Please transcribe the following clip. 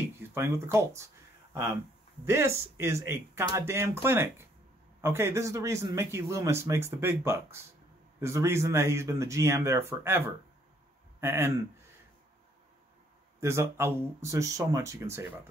He's playing with the Colts. This is a goddamn clinic. Okay, this is the reason Mickey Loomis makes the big bucks. This is the reason that he's been the GM there forever. And there's so much you can say about